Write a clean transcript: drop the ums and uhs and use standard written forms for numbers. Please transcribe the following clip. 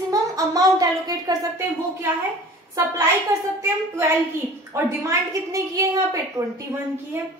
Maximum amount allocate कर सकते हैं वो क्या है, सप्लाई कर सकते हैं हम 12 की, और डिमांड कितने की है यहाँ पे 21 की है।